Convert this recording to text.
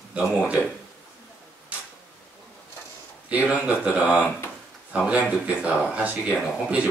너무 이제 이런 것들은 사무장님들께서 하시기에는 홈페이지.